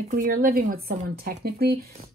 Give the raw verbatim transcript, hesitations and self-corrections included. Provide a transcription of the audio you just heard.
You're living with someone. Technically,